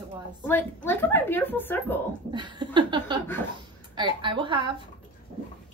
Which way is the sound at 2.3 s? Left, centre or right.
Centre.